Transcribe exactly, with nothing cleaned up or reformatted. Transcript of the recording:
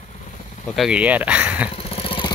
Có cá ghĩa đó.